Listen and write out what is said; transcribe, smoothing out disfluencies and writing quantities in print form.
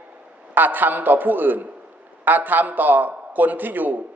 อาธรรมต่อผู้อื่น อาธรรมต่อคนที่อยู่